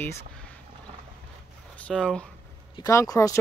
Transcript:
So you can't cross.